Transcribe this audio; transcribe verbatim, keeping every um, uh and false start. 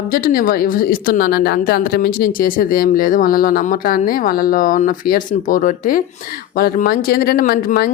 సబ్జెక్టుని ఇస్తున్నానండి అంతే. అంతకు మించి నేను చేసేది ఏం లేదు. వాళ్ళలో నమ్మకాన్ని, వాళ్ళలో ఉన్న ఫియర్స్ని పోగొట్టి వాళ్ళకి మంచి, ఎందుకంటే మంచి.